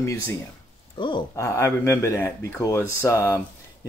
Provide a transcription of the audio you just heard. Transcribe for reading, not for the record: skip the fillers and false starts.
Museum. Oh. I remember that because,